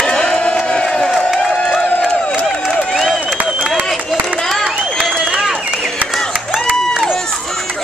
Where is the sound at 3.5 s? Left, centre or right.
Centre.